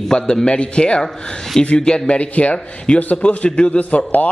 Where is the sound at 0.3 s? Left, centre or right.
Left.